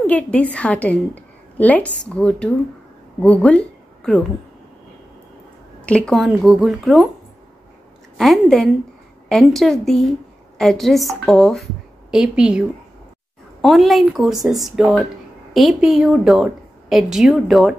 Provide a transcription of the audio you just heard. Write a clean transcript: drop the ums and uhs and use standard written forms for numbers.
Get disheartened. Let's go to Google Chrome. Click on Google Chrome and then enter the address of APU, onlinecourses.apu.edu.